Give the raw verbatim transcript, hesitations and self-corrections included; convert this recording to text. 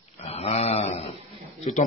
Ah, c'est ton.